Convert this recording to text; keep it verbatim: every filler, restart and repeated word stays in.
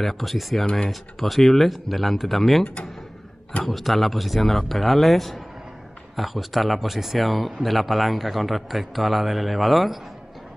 Varias posiciones posibles, delante también. Ajustar la posición de los pedales, ajustar la posición de la palanca con respecto a la del elevador.